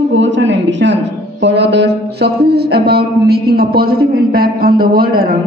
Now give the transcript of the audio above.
Goals and ambitions. For others, success is about making a positive impact on the world around.